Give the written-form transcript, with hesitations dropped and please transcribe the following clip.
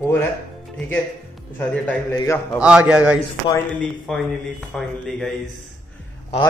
हो रहा है, ठीक है, तो शायद ये टाइम लगेगा। आ गया guys, finally finally finally guys आ।